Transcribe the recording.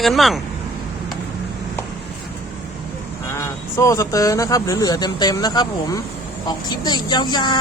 กันมั่ง โซ่สเตอร์นะครับเหลือๆเต็มๆนะครับผมออกทริปได้ยา